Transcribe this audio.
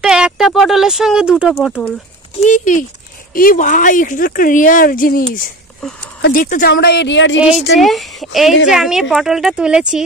একটা পটলের সঙ্গে দুটো পটল। কি ই ভাই, এটা একটা রেয়ার জিনিস দেখতে চাই আমরা এই রেয়ার জিনিসটা। এই যে আমি এই পটলটা তুলেছি।